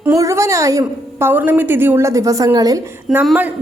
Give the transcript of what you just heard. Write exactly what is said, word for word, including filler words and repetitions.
മുഴുവനായും പൗർണമി തിഥിയുള്ള ദിവസങ്ങളിൽ നമ്മൾ.